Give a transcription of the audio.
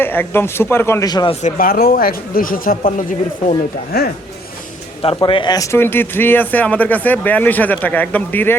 একদম super condition আছে, 12 256 জিবির ফোন এটা, হ্যাঁ। তারপরে S23 আছে আমাদের কাছে 42,000 টাকা, একদম ডিরেক্ট।